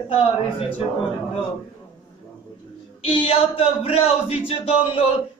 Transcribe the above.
Tare, zice Domnul. Iată vreau, zice Domnul,